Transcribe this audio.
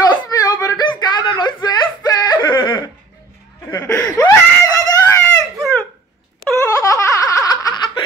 Dios mío, pero qué escándalo es este.